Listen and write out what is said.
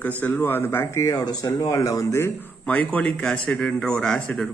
அந்த பாக்டீரியாவோட செல்வாலில் வந்து மைகோலிக் ஆசிட்ன்ற ஒரு ஆசிட் இருக்கும்.